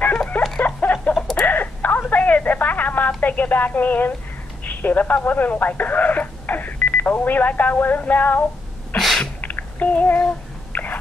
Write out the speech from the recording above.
All I'm saying is, if I had my figure back then, shit, if I wasn't like holy like I was now, yeah.